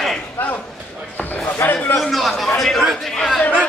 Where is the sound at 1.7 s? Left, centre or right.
Left.